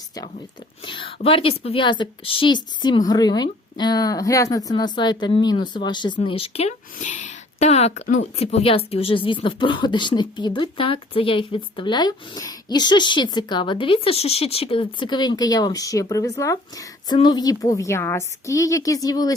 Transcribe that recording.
Стягуєте. Вартість пов'язок 6-7 гривень. Грязна ціна сайта мінус ваші знижки. Так, ну ці пов'язки вже, звісно, в продаж не підуть. Так, це я їх відставляю. І що ще цікаво? Дивіться, що ще цікавеньке я вам ще привезла. Це нові пов'язки, які з'явилися.